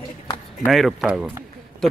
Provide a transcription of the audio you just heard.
नहीं रुकता वो। तो।